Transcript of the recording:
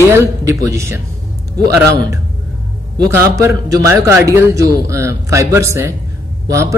AL deposition, वो around, वो कहां पर, जो मायोकार्डियल जो फाइबर्स हैं वहां पर।